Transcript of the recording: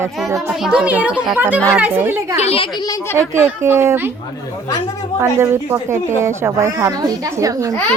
আছে যতক্ষণ পর্যন্ত টাকা না দেয়। একে একে পাঞ্জাবির পকেটে সবাই হাত দিচ্ছে, কিন্তু।